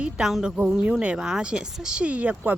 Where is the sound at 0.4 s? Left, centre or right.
Centre.